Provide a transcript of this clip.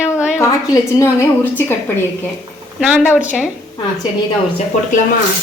1/4 kilo சின்ன வெங்காயம் உரித்து கட் பண்ணியிருக்கேன். நான் தான் உரிச்சேன். ஆ சரி, நீ தான் உரிச்ச. போட்டுக்கலாமா?